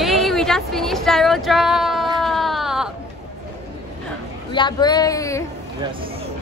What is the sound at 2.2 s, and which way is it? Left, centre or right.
Baby cry, centre.